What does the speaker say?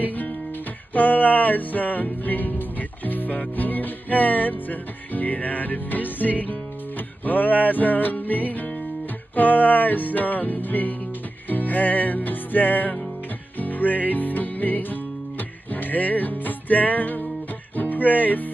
All eyes on me. Get your fucking hands up, get out of your seat. All eyes on me, all eyes on me. Hands down, pray for me. Hands down, pray for